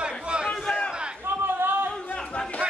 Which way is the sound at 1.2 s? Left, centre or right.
Right.